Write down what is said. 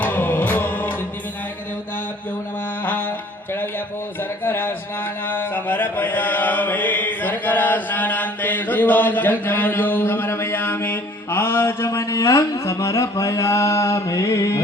સિદ્ધિ વિનાયક દેવતાભ્યો નમઃ. ચડાવી આપો શર્કરા સ્નાન. સમર્પયામિ. શર્કરા સ્નાનાંતે દેવા જલ ચડાવજો. સમર્પયામિ. આચમનીયં સમર્પયામિ.